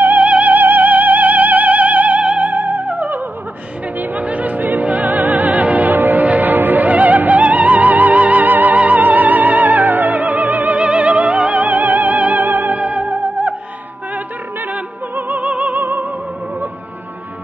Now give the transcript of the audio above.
Dis-moi que je suis belle, que je suis belle, éternellement.